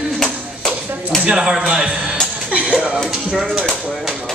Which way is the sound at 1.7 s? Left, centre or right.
Right.